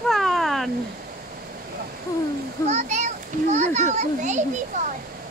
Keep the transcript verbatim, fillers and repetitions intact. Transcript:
One. What about, what about a baby one?